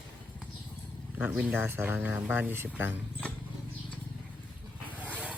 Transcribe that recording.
ณวินดา สารางาม บ้าน20หลัง